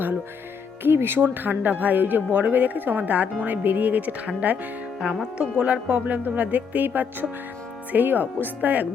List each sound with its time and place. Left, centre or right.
0.8 s speech: right